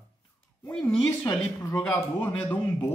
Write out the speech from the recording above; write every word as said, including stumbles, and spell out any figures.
um início ali para o jogador, né? Dão um